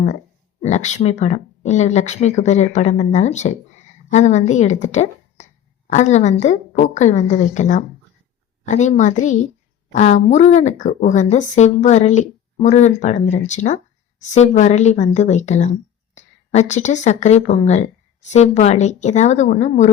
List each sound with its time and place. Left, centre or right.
0.6 s a woman's voice: left